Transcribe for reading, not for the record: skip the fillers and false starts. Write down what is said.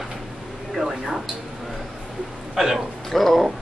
Going up. Hi there. Hello.